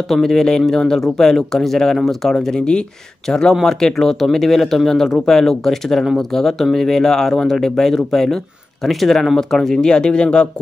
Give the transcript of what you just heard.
9,800 రూపాయలు కనిష్ట ధరగా నమోదు కావడం జరిగింది. చర్ల మార్కెట్లో 9,900 రూపాయలు గరిష్ట ధర నమోదు కాగా 9,675 రూపాయలు కనిష్ట ధర నమోదు కావడం జరిగింది. అదేవిధంగా.